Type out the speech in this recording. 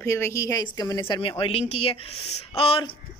फिर रही है, इसके मैंने सर में ऑयलिंग की है और।